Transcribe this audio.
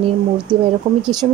মূর্তি বা এরকমই কিছু।